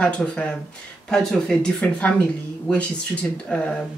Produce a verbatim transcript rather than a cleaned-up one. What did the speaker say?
Part of a part of a different family where she's treated uh,